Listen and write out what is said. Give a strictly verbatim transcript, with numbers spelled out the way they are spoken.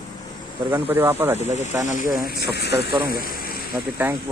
तर गणपती बाप्पासाठी लगेच चॅनल जे आहे सबस्क्राईब करून घ्या. बाकी टँक.